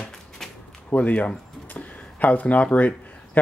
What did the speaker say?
For the how it's going to operate.